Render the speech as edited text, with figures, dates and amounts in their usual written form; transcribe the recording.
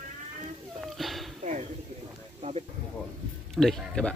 Đây các bạn.